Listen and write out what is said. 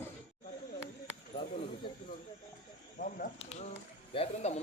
జాతర ఉందా?